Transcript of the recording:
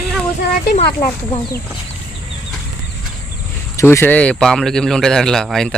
కూర్చోబెట్టి మాట్లాడుతుంది. చూసే పాములు గిమ్లు ఉంటాయి దాంట్లో. ఆయన.